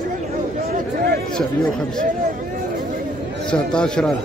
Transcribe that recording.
950، 19,000.